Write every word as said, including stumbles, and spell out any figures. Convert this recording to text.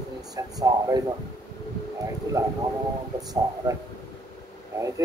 sensor ở đây thôi. Đấy, tức là nó, nó bật sỏ ở đây. Đấy, thế.